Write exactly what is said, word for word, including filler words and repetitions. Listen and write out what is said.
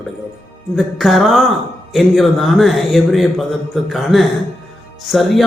இந்த கரா என்கிறதான எபிரேய பதத்திற்கான சரியான.